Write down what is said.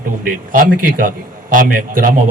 ఉండేది. ఆమెకే కాదు, ఆమె గ్రామ.